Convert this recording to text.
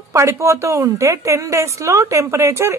పడిపోతూ ఉంటే 10 డేస్ లో టెంపరేచర్.